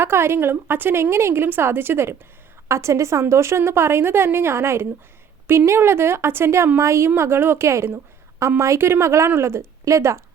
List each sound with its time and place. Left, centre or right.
0.0 s a woman's voice: right
2.6 s a woman's voice: right